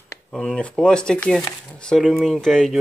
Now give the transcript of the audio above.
Он не в пластике, с алюминькой идет.